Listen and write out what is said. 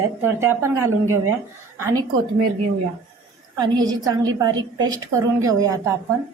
तर त्या पण घालून घेऊया आणि कोथिंबीर घेऊया आणि ह्याची चांगली बारीक पेस्ट करून घेऊया आता आपण.